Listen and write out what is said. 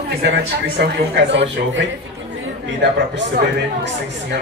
Fizeram a descrição que é um casal jovem e dá para perceber mesmo que sim, senhor.